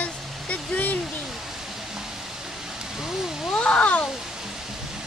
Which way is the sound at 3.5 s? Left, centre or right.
Left.